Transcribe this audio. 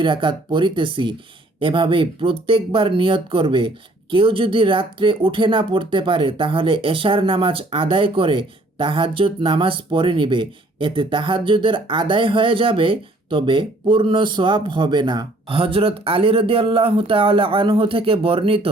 রাকাত পড়িতেছি। এভাবেই প্রত্যেকবার নিয়ত করবে। কেউ যদি রাত্রে উঠে না পড়তে পারে তাহলে এশার নামাজ আদায় করে তাহাজ্জুদ নামাজ পড়ে নিবে, এতে তাহাজ্জুদের আদায় হয়ে যাবে, তবে পূর্ণ সওয়াব হবে না। হজরত আলী রাদিয়াল্লাহু তাআলা আনহু থেকে বর্ণিত।